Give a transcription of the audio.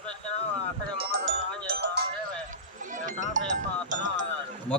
అక్కడే మోటార్లు ఆన్ చేస్తామంటే.